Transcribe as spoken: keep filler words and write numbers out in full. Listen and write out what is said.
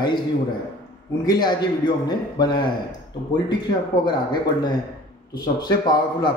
Rise नहीं हो रहा है, उनके लिए आज ये वीडियो हमने बनाया है। तो पॉलिटिक्स में आपको अगर आगे बढ़ना है तो सबसे पावरफुल।